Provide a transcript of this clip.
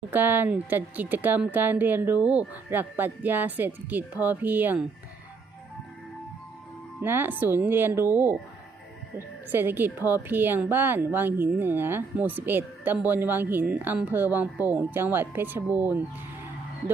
การจัดกิจกรรมการเรียนรู้หลักปรัชญาเศรษฐกิจพอเพียง ณ ศูนย์เรียนรู้ เศรษฐกิจพอเพียงบ้านวังหินเหนือ หมู่ 11 ตำบลวังหิน อำเภอวังโป่ง จังหวัดเพชรบูรณ์